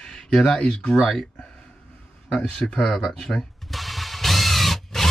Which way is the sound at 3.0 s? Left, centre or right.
Centre.